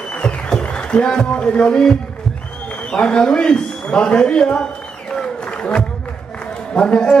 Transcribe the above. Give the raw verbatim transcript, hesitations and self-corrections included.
Piano e violín. Ana Luis, batería. Ana.